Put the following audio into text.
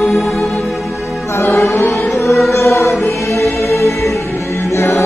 നൽകുക.